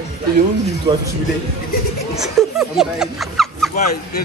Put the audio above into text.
You won't give to Chile. I'm dying. Why?